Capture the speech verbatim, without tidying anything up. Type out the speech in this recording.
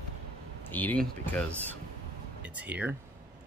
Eating because it's here.